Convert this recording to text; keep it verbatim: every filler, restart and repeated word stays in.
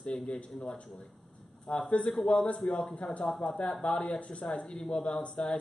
Stay engaged intellectually. Uh, physical wellness, we all can kinda talk about that. Body exercise, eating well-balanced diets.